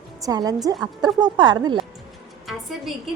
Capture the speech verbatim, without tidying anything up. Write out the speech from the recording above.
Challenge അത്ര flop ആയിരുന്നില്ല. As A.